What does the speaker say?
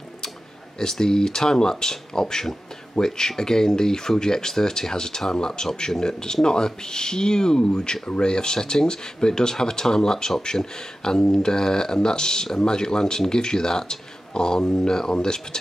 Is the time-lapse option, which again the Fuji X30 has a time-lapse option. It's not a huge array of settings, but it does have a time-lapse option, and that's Magic Lantern gives you that on this.